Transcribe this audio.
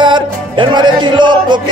El mariachi loco.